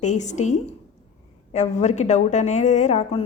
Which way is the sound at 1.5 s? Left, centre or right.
Left.